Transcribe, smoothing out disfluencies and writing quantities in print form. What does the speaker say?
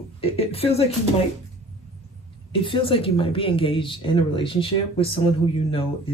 It feels like you might be engaged in a relationship with someone who you know